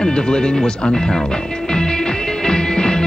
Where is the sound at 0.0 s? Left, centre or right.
Left.